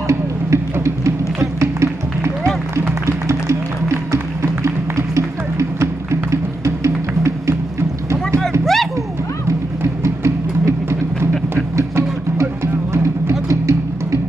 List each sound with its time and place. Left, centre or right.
0.1 s music: right
8.4 s music: centre
10.0 s music: right
13.3 s music: right